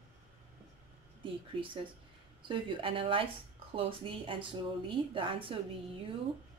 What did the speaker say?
Decreases. So if you analyze closely and slowly, the answer will be U.